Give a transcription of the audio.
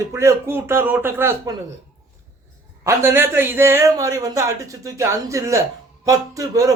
பிள்ளைய கூட்டா ரோட்டை கிராஸ் பண்ணுது. அந்த நேரத்தில் இதே மாதிரி வந்து அடிச்சு தூக்கி 5 இல்லை 10 பேரை.